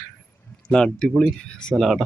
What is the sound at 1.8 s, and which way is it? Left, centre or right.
Speech, centre.